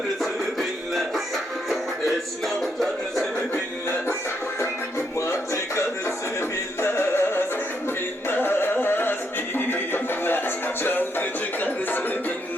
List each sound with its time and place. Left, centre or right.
0.6 s music: centre
6.8 s music: left
8.3 s a sound: left
9.6 s music: left